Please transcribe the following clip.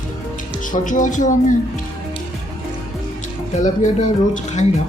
সচরাচর আমি তেলাপিয়াটা রোজ খাই না।